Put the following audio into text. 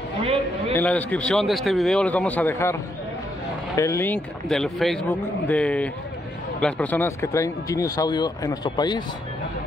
En la descripción de este video les vamos a dejar el link del Facebook de las personas que traen Genius Audio en nuestro país.